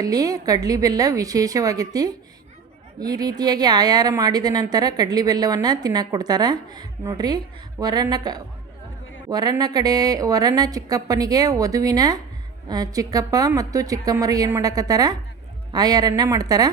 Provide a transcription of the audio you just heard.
ಅಲ್ಲಿ ಕಡ್ಲಿ ಬೆಲ್ಲ ವಿಶೇಷವಾಗೈತಿ. ಈ ರೀತಿಯಾಗಿ ಆಯಾರ ಮಾಡಿದ ನಂತರ ಕಡ್ಲಿ ಬೆಲ್ಲವನ್ನು ತಿನ್ನಕ್ಕೆ ಕೊಡ್ತಾರೆ ನೋಡ್ರಿ. ವರನ ಕಡೆ ವರನ ಚಿಕ್ಕಪ್ಪನಿಗೆ ವಧುವಿನ ಚಿಕ್ಕಪ್ಪ ಮತ್ತು ಚಿಕ್ಕಮ್ಮರು ಏನು ಮಾಡಕತ್ತಾರ, ಆಯಾರನ್ನು ಮಾಡ್ತಾರೆ.